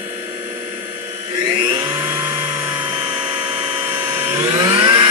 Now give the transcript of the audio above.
(no speech)